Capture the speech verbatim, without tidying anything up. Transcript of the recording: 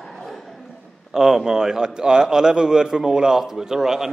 Oh my, I, I, I'll have a word from all afterwards. All right.